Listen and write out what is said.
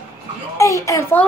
Hey, and follow.